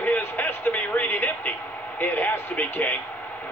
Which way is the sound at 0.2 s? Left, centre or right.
Left.